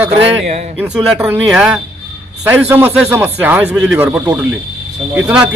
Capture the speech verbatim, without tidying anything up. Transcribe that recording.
रख रहे, इंसुलेटर नहीं है, सही समस्या ही समस्या। हाँ, इस बिजली घर पर टोटली इतना।